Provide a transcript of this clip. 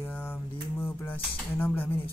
Jam 15, eh, 16 minit.